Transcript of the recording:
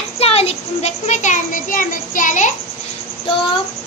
अस्सलाम वालेकुम, back to my channel Nadia Ahmed channel. तो।